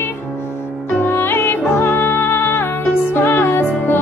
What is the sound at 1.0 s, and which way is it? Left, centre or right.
Music, left.